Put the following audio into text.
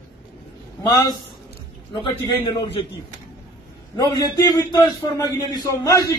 Mas no ka tchiga inda no objetivu. No objetivu i transforma Guiné-Bissau mais.